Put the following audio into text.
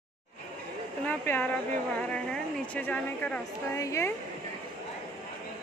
इतना प्यारा व्यू आ रहा है। नीचे जाने का रास्ता है ये।